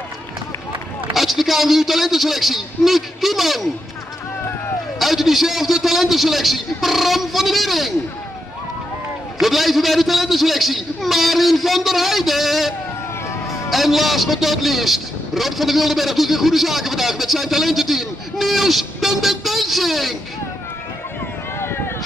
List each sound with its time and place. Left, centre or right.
1.1 s a man's voice: centre
4.9 s a man's voice: centre
9.4 s a man's voice: centre
21.5 s vehicle: left